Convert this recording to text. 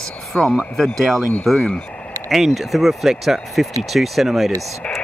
From the doweling boom, and the reflector 52 centimeters.